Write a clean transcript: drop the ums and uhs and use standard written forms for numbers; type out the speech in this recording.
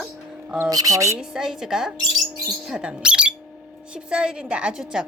거의 사이즈가 비슷하답니다. 14일인데 아주 작아.